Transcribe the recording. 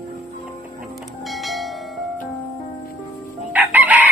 (no speech)